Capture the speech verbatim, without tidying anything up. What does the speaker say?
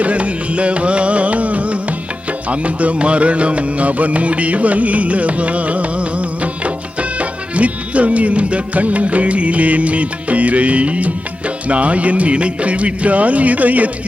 அல்லவா, அந்த மரணம் அவன் முடிவல்லவா. நித்தம் இந்த கண்களிலே நித்திரை, நாயன் நினைத்து விட்டால் இதயத்தில்.